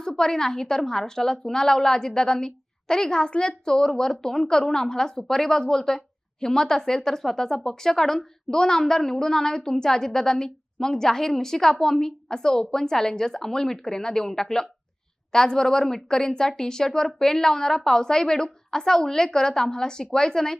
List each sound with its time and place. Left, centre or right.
0.2 s speech: centre